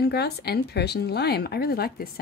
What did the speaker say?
Grass and Persian lime. I really like this.